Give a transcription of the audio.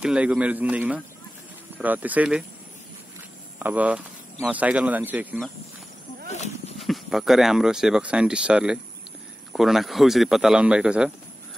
लागेको मेरो जिन्दगीमा र त्यसैले अब म साइकलमा जान्छु एकछिनमा। भर्खरै हाम्रो सेवक साइन्टिस्ट सरले कोरोनाको औषधि पत्ता लगाउनु भएको छ।